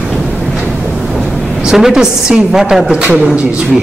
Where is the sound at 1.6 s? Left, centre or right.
Centre.